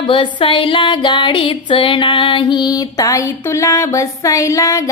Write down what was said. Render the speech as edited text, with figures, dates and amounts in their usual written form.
बसायला गाडीच नाही, ताई तुला बसायला.